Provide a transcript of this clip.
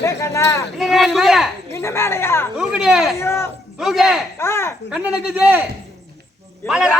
கண்ணா. இன்னும் மேல. இன்னும் மேலையா? தூக்குடி. ஐயோ. தூக்கு. ஆ. கண்ணனுக்கு ஜெய். மலர்.